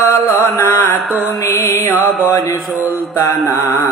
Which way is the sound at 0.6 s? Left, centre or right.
Left.